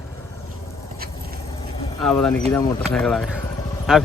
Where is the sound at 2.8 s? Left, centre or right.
Centre.